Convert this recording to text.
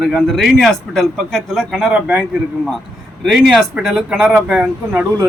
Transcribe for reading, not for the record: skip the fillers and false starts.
இருக்குது. அந்த rainy hospital பக்கத்தில் கனரா பேங்க் இருக்குமா. ரெய்னி ஹாஸ்பிட்டலுக்கு கனரா பேங்க்கும் நடுவில்.